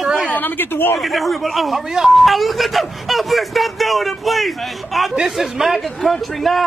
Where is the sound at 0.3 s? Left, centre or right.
Left.